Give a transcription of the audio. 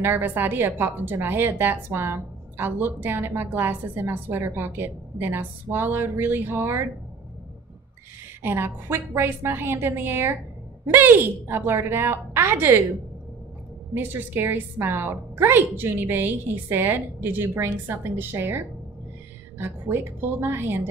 Nervous idea popped into my head, that's why. I looked down at my glasses in my sweater pocket. Then I swallowed really hard, and I quick raised my hand in the air. Me, I blurted out. I do. Mr. Scary smiled. Great, Junie B., he said. Did you bring something to share? I quick pulled my hand